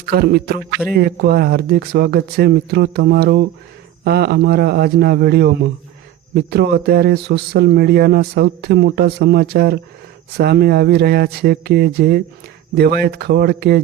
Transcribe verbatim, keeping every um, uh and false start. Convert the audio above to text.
નમસ્કાર મિત્રો, ફરી એકવાર હાર્દિક સ્વાગત છે મિત્રો તમારો આ અમારા આજના વિડીયોમાં. મિત્રો, અત્યારે સોશિયલ મીડિયાના સૌથી મોટા સમાચાર સામે આવી રહ્યા છે કે જે દેવાયત ખવડ કે.